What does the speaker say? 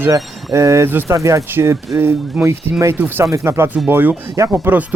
Zostawiać moich teammateów samych na placu boju. Ja po prostu